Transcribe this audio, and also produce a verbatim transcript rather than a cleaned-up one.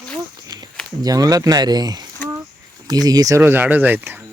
जंगलात नाही रे, ही ही सर्व झाडंच आहेत.